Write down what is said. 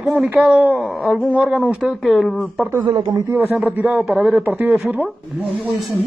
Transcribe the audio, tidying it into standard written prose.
¿Ha comunicado algún órgano usted que partes de la comitiva se han retirado para ver el partido de fútbol? No, yo voy a hacer.